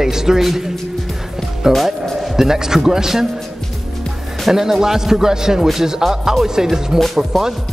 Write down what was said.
Phase three, all right, the next progression. And then the last progression, which is, I always say this is more for fun.